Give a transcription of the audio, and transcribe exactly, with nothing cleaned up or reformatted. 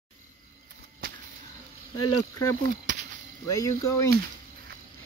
Hello, Crabble. Where you going?